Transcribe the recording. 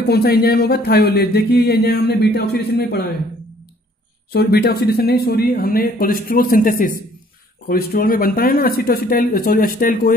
कौन सा एंजाइम होगा? थायोलेज। देखिए ये एंजाइम हमने बीटा ऑक्सीडेशन में पढ़ा है, sorry beta oxidation नहीं, सॉरी हमने cholesterol synthesis, cholesterol में बनता है ना एसिटाइल कोए।